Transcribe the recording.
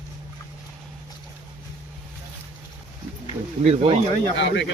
புள்ளிட்டு போவோம்.